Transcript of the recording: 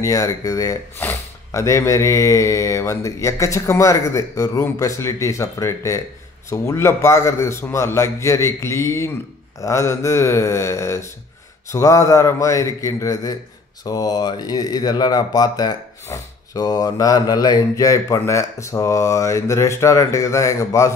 தனியாக இருக்குது. அதேமாரி வந்து எக்கச்சக்கமாக இருக்குது. Room facility separate. So உள்ளே பார்க்குறதுக்கு சும்மா லக்ஸரி க்ளீன், அதாவது வந்து சுகாதாரமாக இருக்கின்றது. ஸோ இதெல்லாம் நான் பார்த்தேன். ஸோ நான் நல்லா என்ஜாய் பண்ணேன். ஸோ இந்த ரெஸ்டாரண்ட்டுக்கு தான் எங்கள் பாஸ்.